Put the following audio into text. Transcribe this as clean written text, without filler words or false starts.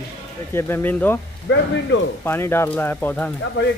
देखिए बेम्बिंदो पानी डाल रहा है पौधा में।